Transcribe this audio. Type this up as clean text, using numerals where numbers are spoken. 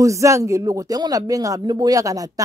Kozanga eloko te. Yango nabengaka bino boyaka na.